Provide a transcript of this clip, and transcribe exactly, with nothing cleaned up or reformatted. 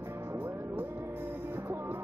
When we get close.